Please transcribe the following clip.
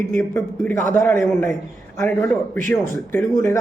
వీటికి ఆధారాలు ఏమున్నాయి అనేటువంటి విషయం వస్తుంది. తెలుగు లేదా.